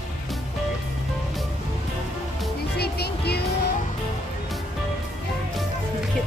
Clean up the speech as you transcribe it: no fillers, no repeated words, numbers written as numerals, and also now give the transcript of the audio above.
You say thank you.